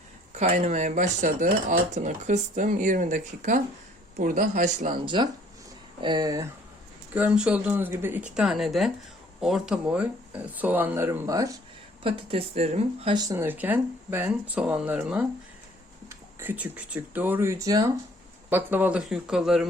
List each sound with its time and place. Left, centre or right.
0.3 s speech: right
7.1 s speech: centre